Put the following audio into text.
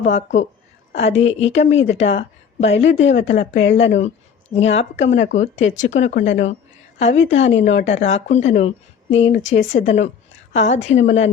వాక్కు. అది ఇక మీదట బయలుదేవతల పేళ్లను జ్ఞాపకమునకు తెచ్చుకొనకుండను, అవి దాని నోట రాకుండను నేను చేసెదను. ఆ దినమున.